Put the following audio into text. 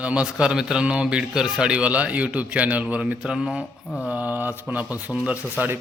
नमस्कार मित्रांनो, बीडकर साडीवाला यूट्यूब चॅनलवर मित्रांनो, आज पण आपण सुंदरसं साडी.